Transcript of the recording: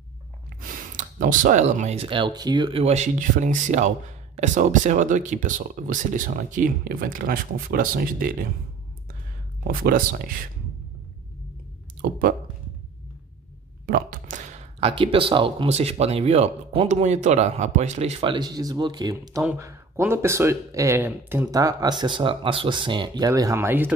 Não só ela, mas é o que eu achei diferencial. É só o observador aqui, pessoal. Eu vou selecionar aqui, eu vou entrar nas configurações dele. Configurações. Opa. Pronto. Aqui, pessoal, como vocês podem ver, ó, quando monitorar após 3 falhas de desbloqueio. Então, quando a pessoa tentar acessar a sua senha e ela errar mais de